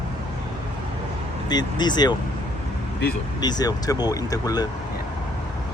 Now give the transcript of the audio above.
ดีเซล Diesel. ดีเซลเทอร์โบอินเตอร์คูลเลอร์ Yeah.